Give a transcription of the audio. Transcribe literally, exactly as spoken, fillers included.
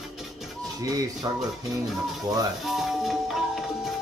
Jeez, talk about a pain in the butt.